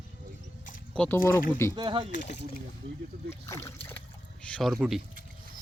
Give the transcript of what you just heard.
কত বড় পুঁটি, সরপুটি।